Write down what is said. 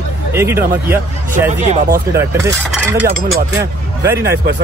एक ही ड्रामा किया, शहजी के बाबा उसके डायरेक्टर थे, उनसे भी आपको मिलवाते हैं। Very nice person.